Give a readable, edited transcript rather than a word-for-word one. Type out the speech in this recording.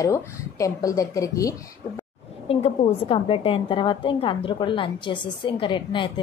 Temple దగ్గరికి. ఇంకా పూజ complete అయిన తర్వాత ఇంకా అందరూ కూడా లంచ్ చేసేసి ఇంకా రిటర్న్ అయితే.